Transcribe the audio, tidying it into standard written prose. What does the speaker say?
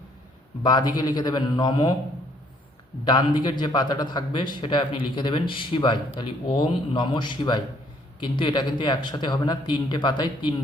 বাঁ দিকে লিখে দেবেন নম, ডান দিকের যে পাতাটা থাকবে সেটা আপনি লিখে দেবেন শিবায়। তাহলে ওং নম শিবায়। কিন্তু এটা কিন্তু একসাথে হবে না, তিনটে পাতায় তিন।